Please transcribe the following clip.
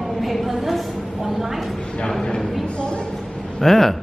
Paperless online moving forward. Yeah.